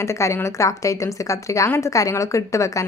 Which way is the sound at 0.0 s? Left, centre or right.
Left.